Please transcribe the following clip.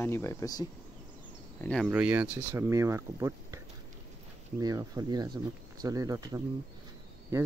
पानी भएपछि हैन। हाम्रो यहाँ चाहिँ छ मेवाको बोट, मेवा फलिरहेछ मजाले लटरम। यहाँ।